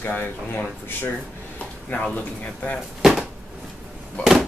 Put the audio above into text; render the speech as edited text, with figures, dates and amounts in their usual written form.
Guy is one for sure. Now looking at that, but.